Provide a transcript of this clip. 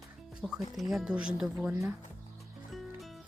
Слухайте, я дуже довольна.